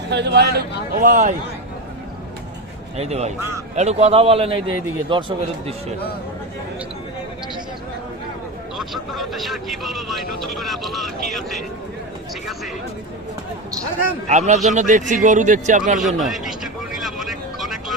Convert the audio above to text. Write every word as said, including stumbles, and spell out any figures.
এই যে ভাই, একটু- ও ভাই, এই যে ভাই, একটু কথা বলেন এই যে এইদিকে দর্শকের উদ্দেশ্যে। দর্শকদের উদ্দেশ্যে আর কি বলবো ভাই, নতুন করে বলার কি আছে? ঠিক আছে, আপনার জন্য দেখছি, গরু দেখছি আপনার জন্য। বিশটা করে নিলাম, অনেক অনেক।